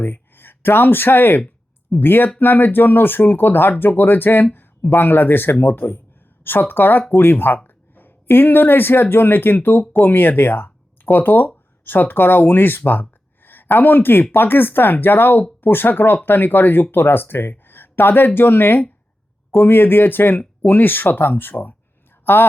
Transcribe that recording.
Trump সাহেব ভিয়েতনামের জন্য শুল্ক ধার্য করেছেন বাংলাদেশের মতোই শতকরা 20 ভাগ। ইন্দোনেশিয়ার জন্য কিন্তু কমিয়ে দেয়া কত? শতকরা 19 ভাগ। এমনকি পাকিস্তান, যারাও পোশাক রপ্তানি করে যুক্তরাষ্ট্রে, তাদের জন্যে কমিয়ে দিয়েছেন 19%।